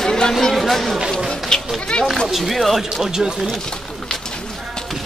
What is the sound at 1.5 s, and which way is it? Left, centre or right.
Run, centre.